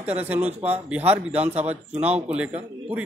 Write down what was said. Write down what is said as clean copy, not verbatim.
तरह से लोजपा बिहार विधानसभा चुनाव को लेकर पूरी।